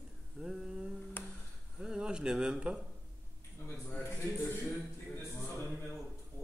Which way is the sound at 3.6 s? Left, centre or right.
Left.